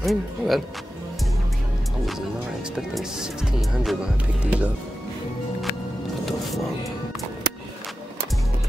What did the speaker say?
I mean, not bad. I was not expecting 1,600 when I picked these up. What the fuck?